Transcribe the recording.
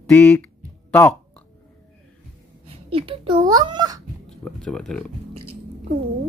TikTok. Itu doang mah. Coba, coba terus. Tuh.